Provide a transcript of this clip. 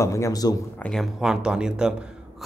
Anh em dùng, anh em hoàn toàn yên tâm.